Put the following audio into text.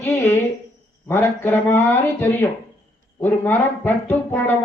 மறக்கிற மாதிரி தெரியும். ஒரு மரம் பட்டு போன.